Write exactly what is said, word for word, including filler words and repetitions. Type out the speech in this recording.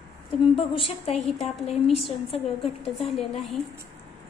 तुम्ही बघू शकता इथं आपलं हे मिश्रण सगळं घट्ट झालेलं आहे.